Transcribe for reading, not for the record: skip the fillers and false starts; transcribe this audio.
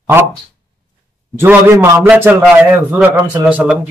अब जो अभी मामला चल रहा है हुजूर अकरम सल्लल्लाहु अलैहि वसल्लम।